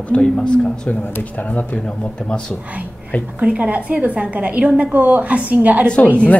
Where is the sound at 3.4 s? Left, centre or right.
Right.